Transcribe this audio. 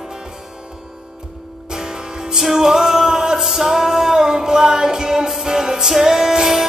Towards some blank infinity.